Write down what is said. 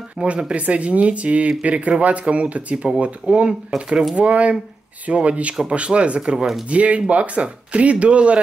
Можно присоединить и перекрывать кому-то, типа вот он. Открываем. Все, водичка пошла и закрываем. 9 баксов. 3 доллара.